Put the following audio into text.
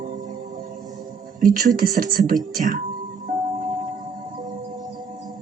Відчуйте серцебиття.